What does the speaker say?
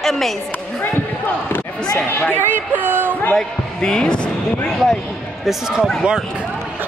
Amazing. Like, Period poo. Like these, like, this is called work.